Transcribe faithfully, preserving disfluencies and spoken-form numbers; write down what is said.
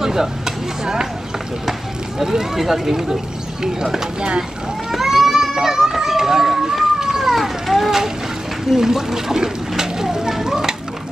Bisa. Bisa. Tadi kan sisa seribu tuh. Bisa. Ya. Tiga ya.